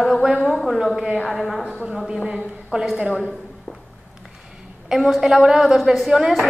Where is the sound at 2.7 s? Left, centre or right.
Right.